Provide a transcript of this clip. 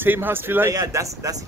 Themen hast vielleicht? Naja, das.